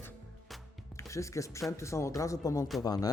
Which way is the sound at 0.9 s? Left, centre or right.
Left.